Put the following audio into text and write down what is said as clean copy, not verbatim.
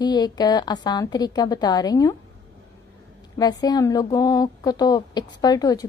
ही एक आसान तरीका बता रही हूँ। वैसे हम लोगों को तो एक्सपर्ट हो चुके।